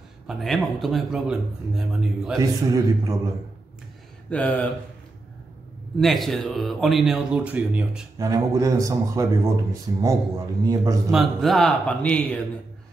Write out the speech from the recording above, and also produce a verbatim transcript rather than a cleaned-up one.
Pa nema, u tome je problem. Nema ni leba. Ti su ljudi problem. E, neće, oni ne odlučuju ni o čemu. Ja ne mogu da jedem samo hleb i vodu, mislim mogu, ali nije baš zdravo. Ma da, pa nije.